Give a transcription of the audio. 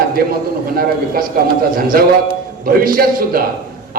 माध्यमातून होणारा विकास कामाचा झंझावात भविष्यात सुद्धा.